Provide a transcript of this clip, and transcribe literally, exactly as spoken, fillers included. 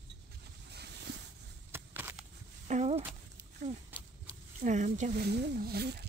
เอา งามจ้ะวันนี้หนอน